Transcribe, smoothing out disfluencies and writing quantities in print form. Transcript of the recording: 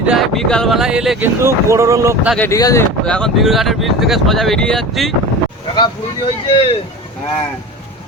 বিকালবেলা এলে কিন্তু বড় বড় লোক থাকে, ঠিক আছে। তো এখন দিঘিরঘাটের ব্রিজ থেকে সোজা বেরিয়ে যাচ্ছি। হ্যাঁ।